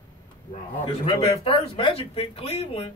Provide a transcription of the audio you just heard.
Ron Harper. Because remember at first, Magic picked Cleveland.